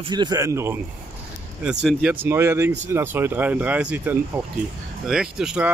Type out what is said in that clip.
Viele Veränderungen. Es sind jetzt neuerdings in der Soi 33 dann auch die rechte Straße.